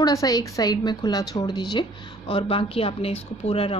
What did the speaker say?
थोड़ा सा एक साइड में खुला छोड़ दीजिए और बाकी आपने इसको पूरा।